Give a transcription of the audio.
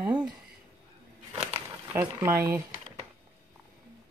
And that's my.